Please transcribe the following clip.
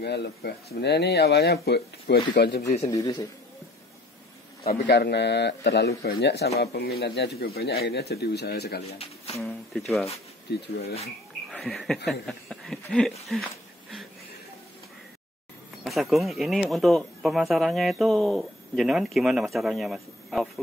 Lebah. Sebenarnya ini awalnya buat dikonsumsi sendiri sih. Tapi karena terlalu banyak sama peminatnya juga banyak, akhirnya jadi usaha sekalian. Dijual. Dijual. Mas Agung, ini untuk pemasarannya itu jenengan gimana Mas caranya Mas?